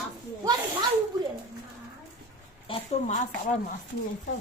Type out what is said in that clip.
এত মাছ, আবার মাছ নিয়ে এসো।